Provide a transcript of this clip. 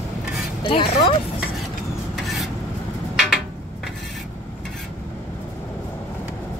El arroz.